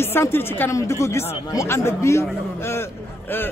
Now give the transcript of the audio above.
Sentir ci kanam di ko gis mu ànd ak bii.